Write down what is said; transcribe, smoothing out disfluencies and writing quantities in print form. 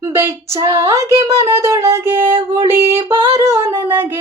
ಬೆಚ್ಚಾಗಿ ಮನದೊಳಗೆ ಉಳಿ ಬಾರೋ ನನಗೆ.